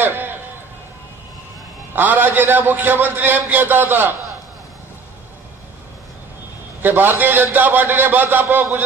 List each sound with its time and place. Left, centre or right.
0.0 s a sound: right
2.0 s a man's voice: right
6.8 s a man's voice: right